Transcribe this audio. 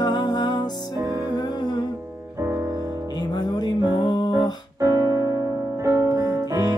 す。今よりも。